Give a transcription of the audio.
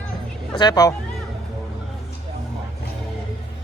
ไม่ใช่เปา